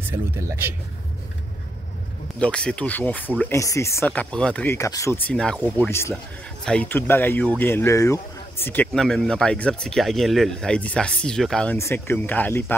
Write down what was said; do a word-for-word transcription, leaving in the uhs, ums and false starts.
C'est l'hôtel là. Donc c'est toujours une foule incessant qui rentré et qui sorti dans l'Acropolis là. Ça y est, tout bagay yo gen l'heure yo. Ticket nan même nan par exemple, ticket a gen l'heure. Ça veut dire ça six heures quarante-cinq que m'ka aller.